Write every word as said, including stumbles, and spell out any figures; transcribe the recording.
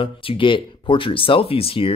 To get portrait selfies here.